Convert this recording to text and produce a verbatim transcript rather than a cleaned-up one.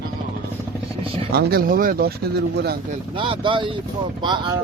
Uncle হবে দশ কেজির উপরে আঙ্কেল। না দা।